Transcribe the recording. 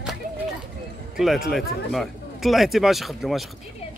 طلعي طلعي طلعي انت، ماشي خدلو ماشي خدلو.